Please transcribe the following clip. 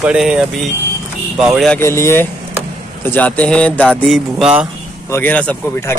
पड़े हैं अभी बावड़िया के लिए, तो जाते हैं दादी बुआ वगैरह सबको बिठा।